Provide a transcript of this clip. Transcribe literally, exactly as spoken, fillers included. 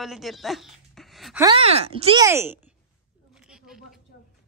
Wali jirta. Haa, tiyay.